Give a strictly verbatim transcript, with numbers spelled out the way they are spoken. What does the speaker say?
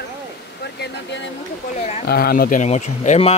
Porque no tiene mucho colorante. Ajá, no tiene mucho. Es más.